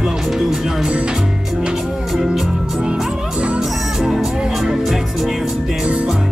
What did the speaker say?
Floating through Germany. Off of Beck's and Amsterdam's finest.